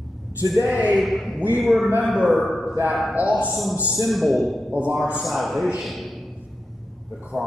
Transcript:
Today, we remember that awesome symbol of our salvation, the cross.